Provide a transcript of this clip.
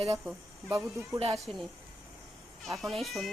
দেখো বাবু দুপুরে আসেনি, এখন এই সন্ধ্যে।